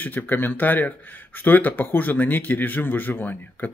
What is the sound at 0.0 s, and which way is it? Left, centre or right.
Speech, left.